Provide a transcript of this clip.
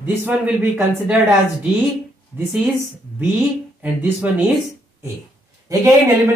This one will be considered as D, this is B, and this one is A. Again,